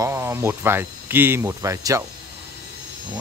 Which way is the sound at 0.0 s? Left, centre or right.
Centre.